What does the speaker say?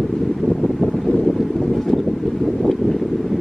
(no speech)